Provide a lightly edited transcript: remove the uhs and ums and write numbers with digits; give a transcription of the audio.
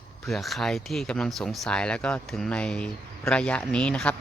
เผื่อใครที่กำลังสงสัยแล้วก็ถึงในระยะนี้นะครับ